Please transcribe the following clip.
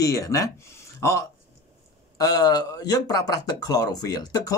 ណា។ យើងប្រើប្រាស់ទឹក chlorophyll ទឹក។